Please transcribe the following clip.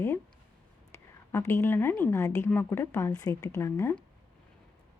அப்படி இல்லைன்னா நீங்கள் அதிகமாக கூட பால் சேர்த்துக்கலாங்க.